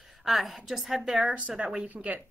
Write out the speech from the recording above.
Just head there so that way you can get